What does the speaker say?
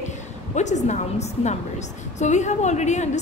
Which is nouns, numbers. So we have already understood.